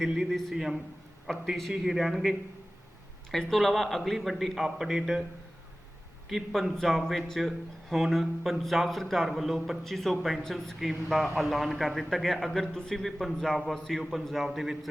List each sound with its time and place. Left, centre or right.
0.5 s a man's voice: centre
3.3 s speech: centre
6.2 s speech: centre